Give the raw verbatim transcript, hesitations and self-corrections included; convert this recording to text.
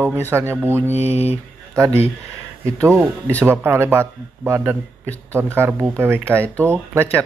Misalnya bunyi tadi itu disebabkan oleh badan piston karbu P W K itu lecet.